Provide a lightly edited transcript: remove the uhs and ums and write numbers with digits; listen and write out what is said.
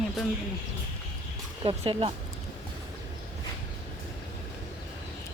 ให้เบิ่งอยู่นี่ เกือบเสร็จละ